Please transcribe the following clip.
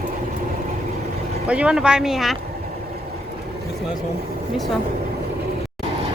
What you want to buy me, huh? This nice one. This one.